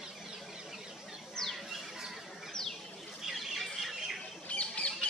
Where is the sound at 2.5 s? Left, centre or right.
Centre.